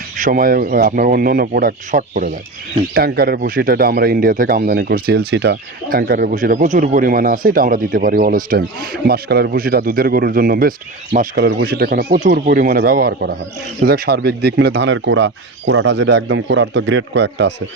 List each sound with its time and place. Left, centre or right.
0.2 s speech: right